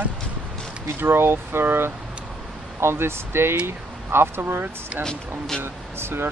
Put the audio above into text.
We drove on this day afterwards and on the